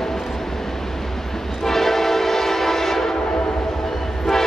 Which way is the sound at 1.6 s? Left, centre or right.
Centre.